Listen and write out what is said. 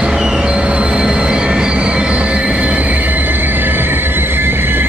(no speech)